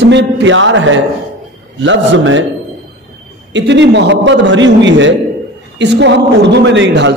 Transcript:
इसमें प्यार है, लफ्ज में इतनी मोहब्बत भरी हुई है, इसको हम उर्दू में नहीं ढाल।